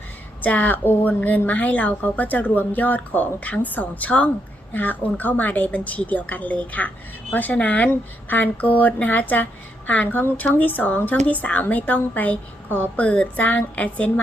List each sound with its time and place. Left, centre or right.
0.4 s a woman's voice: left